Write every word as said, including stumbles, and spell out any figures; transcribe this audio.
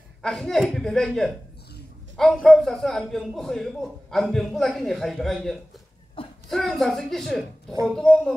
Akhne hipi bebenge. Ang khau sasa ambem bu khaybu ambem bu lakin ne khaybe. Sırım sası kişi tuxotu.